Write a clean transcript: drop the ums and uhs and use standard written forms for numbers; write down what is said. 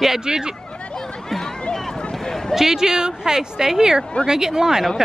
Yeah, Juju. Juju, hey, stay here. We're going to get in line, okay?